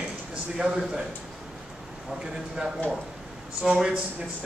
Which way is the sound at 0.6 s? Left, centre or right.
Centre.